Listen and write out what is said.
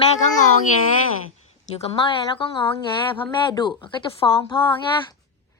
แม่ก็งอแง อยู่กับแม่แล้วก็งอแงเพราะแม่ดุก็จะฟ้องพ่อไง